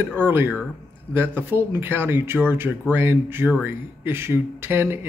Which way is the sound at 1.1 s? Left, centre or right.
Right.